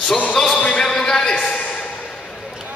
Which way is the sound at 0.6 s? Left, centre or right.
Left.